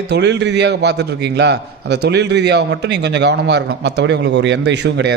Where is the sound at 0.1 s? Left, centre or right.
Right.